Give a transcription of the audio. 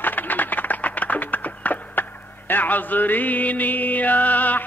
اعذريني يا.